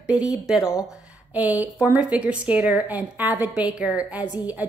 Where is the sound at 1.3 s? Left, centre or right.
Right.